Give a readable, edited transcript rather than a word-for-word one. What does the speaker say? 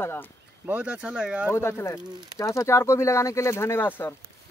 लगा? बहुत अच्छा लगा। बहुत अच्छा लगा। 404 को भी लगाने के लिए धन्यवाद सर।